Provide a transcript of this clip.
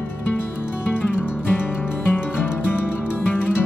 (no speech)